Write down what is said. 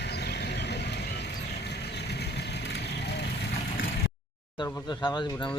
তারপর তো সারা জীবন আমি।